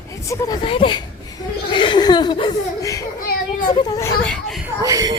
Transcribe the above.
치고 나가야 돼. 치고 나가야 돼.